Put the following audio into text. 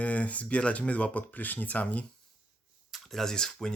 Zbierać mydła pod prysznicami. Teraz jest w płynie.